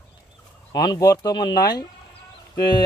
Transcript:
এখন বর্তমান নাই। তো।